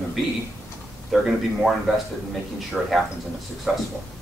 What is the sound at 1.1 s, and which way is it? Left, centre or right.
Speech, centre.